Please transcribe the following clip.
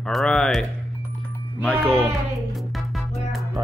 All right, Michael. Yay.